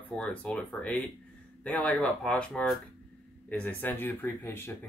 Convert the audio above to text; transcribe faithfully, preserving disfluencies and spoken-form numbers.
For it, sold it for eight. The thing I like about Poshmark is they send you the prepaid shipping.